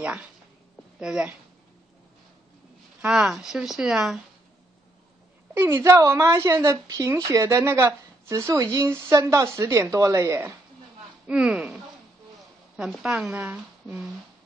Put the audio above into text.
呀，对不对？啊，是不是啊？哎，你知道我妈现在的贫血的那个指数已经升到10点多了耶。真的吗？嗯，很棒啊，嗯。